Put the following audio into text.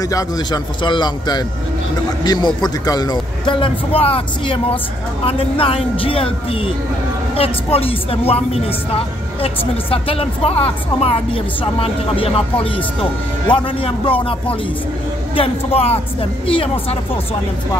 The organization for so long time, be more political now. Tell them to go ask Amos and the 9 GLP ex-police, them one minister, ex-minister. Tell them to go ask Omar Davis from Montego Bay, a police too. One of them Brown a police. Them to go ask them. Amos are the first one them to go.